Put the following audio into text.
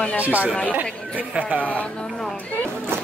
She said no. You're taking too far. No, no, no.